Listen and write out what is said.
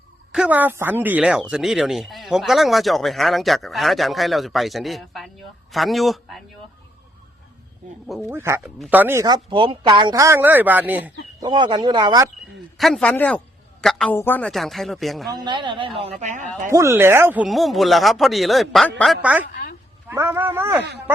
คือว่าฝันดีแล้วสันนี่เดี๋ยวนี้ ผมกำลังว่าจะออกไปหาหลังจากหาอาจารย์ไข่แล้วสิไปสันนี่ เออฝันอยู่ ฝันอยู่ ฝันอยู่ โอ้ยค่ะ ตอนนี้ครับ ผมกลางทางเลยบาทนี้ก็พ่อกันอยู่หน้าวัดขั้นฝันแล้วก็เอาก้อนอาจารย์ไข่รถเปียงล่ะ มองได้เหรอได้มองเราไปหา พุ่นแล้วพุ่นมุมพุ่นแล้วครับ พอดีเลยไปไปไปมามามา